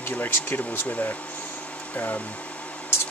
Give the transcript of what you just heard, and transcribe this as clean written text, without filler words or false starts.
Regular executables with a